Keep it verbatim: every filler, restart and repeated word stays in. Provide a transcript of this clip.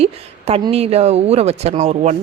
தண்ணியில் ஊற வச்சிடலாம் ஒரு ஒன்.